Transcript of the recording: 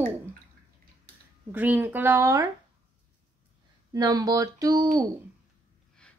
Green color. Number 2.